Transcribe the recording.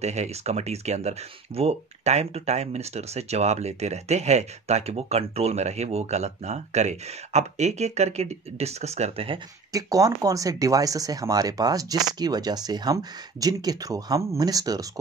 हैं इस कमिटीज़ के अंदर, वो time to time minister से जवाब लेते रहते हैं ताकि वो कंट्रोल में रहे, वो गलत ना करे। अब एक एक करके डिस्कस करते हैं कि कौन कौन से डिवाइसेस है हमारे पास जिसकी वजह से हम, जिनके थ्रू हम मिनिस्टर्स को।